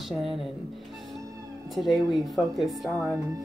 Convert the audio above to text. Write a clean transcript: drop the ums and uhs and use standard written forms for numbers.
And today we focused on